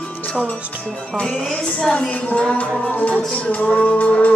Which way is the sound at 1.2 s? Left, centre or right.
Centre.